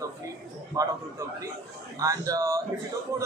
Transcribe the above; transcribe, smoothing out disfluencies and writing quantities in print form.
Company, part of the company. And if you talk about